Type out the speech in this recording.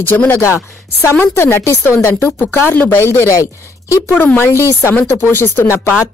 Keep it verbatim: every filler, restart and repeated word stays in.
జమునగా సమంత నటిస్తోందంటూ పుకార్లు బయలుదేరాయి. ఇప్పుడు మళ్లీ సమంత పోషిస్తున్న పాత్ర.